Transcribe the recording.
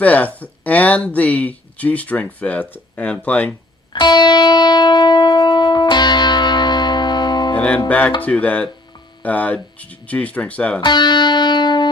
Fifth and the G string fifth and playing, and then back to that G string seventh.